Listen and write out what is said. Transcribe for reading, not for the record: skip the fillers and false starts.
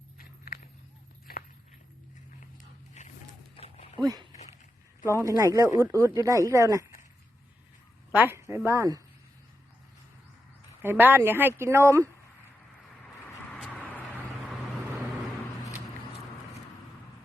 อุ้ย ลองที่ไหนอีกแล้ว อืดอืดอยู่ไหนอีกแล้วนะ ไป ไปบ้าน ไปบ้าน อย่าให้กินนม